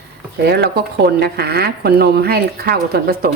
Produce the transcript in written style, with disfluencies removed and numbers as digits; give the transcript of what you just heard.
เสร็จแล้วเราก็คนนะคะ คนนมให้เข้ากับส่วนผสม